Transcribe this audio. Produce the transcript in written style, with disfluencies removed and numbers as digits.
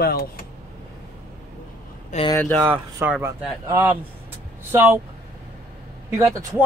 Well. And, sorry about that. So, you got the